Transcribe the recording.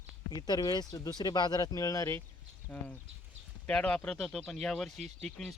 इतर वेळेस दुसरे बाजारात मिळणारे पॅड वापरत होतो, पण यावर्षी स्टिकविन.